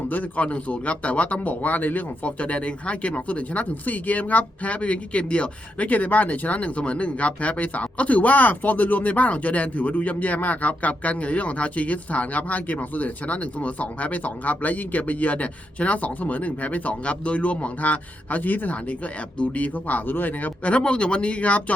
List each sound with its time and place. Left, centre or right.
0.1 s speech: left
20.7 s speech: left